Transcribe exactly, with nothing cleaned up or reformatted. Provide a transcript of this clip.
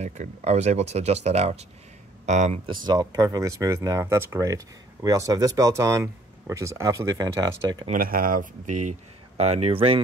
I could, I was able to adjust that out. Um, this is all perfectly smooth now. That's great. We also have this belt on, which is absolutely fantastic. I'm gonna have the uh, new ring.